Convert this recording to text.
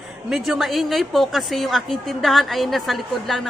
Medyo maingay po kasi yung aking tindahan ay nasa likod lang.